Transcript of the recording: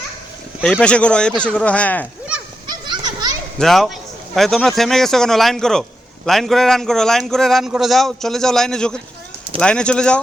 এই পাশে করো, এই পাশে করো, হ্যাঁ যাও। এই তোমরা থেমে গেছো কেন? লাইন করো, লাইন করে রান করো, লাইন করে রান করো, যাও, চলে যাও লাইনে, ঝুঁকে লাইনে চলে যাও।